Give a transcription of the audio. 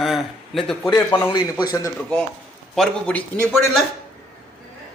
நேற்று கொரியர் பண்ணவங்களும் இன்னைக்கு போய் சேர்ந்துட்ருக்கோம். பருப்பு பொடி இன்னைக்கு போயிடல.